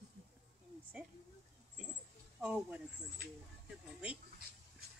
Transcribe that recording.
Can you sit? Sit. Oh, what a good boy. Good boy. Wait.